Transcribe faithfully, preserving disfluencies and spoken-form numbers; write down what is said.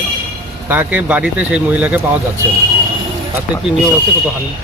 তাকে বাড়িতে সেই মহিলাকে পাওয়া যাচ্ছে না, তাতে কি নিয়ম আছে? কত?